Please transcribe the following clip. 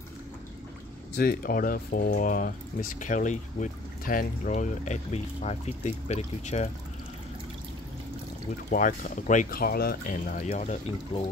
The order for Miss Kelly with 10 Royal SB 550 pedicure chair with white gray color and the order include.